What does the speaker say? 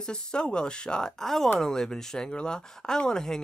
This is so well shot. I want to live in Shangri-La. I want to hang